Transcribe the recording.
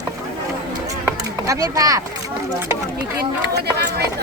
กับพี่ภาพ มีกินอยู่แต่ว่าไม่